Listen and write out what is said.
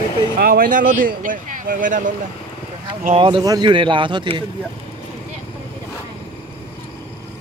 เอาไว้หน้ารถดิไว้หน้ารถเลย อ๋อนึกว่าอยู่ในลาวโทษที